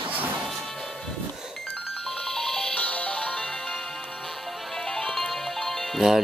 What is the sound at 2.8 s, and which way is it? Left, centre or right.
Music, left.